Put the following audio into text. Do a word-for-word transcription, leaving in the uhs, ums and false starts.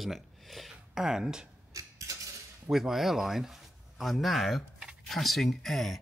Isn't it? And with my airline, I'm now passing air.